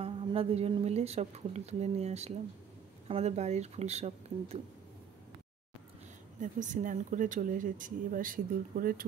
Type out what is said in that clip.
আমরা দুজন মিলে সব ফুল তুলে নিয়ে আসলাম, আমাদের বাড়ির ফুল সব কিন্তু। দেখো স্নান করে চলে এসেছি, এবার সিঁদুর পরে।